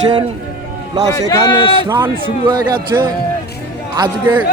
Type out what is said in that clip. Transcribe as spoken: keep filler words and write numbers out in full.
Plus এখানে স্নান শুরু হয়ে গেছে আজকে।